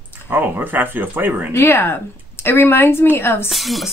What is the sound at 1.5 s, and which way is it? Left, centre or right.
Speech, left.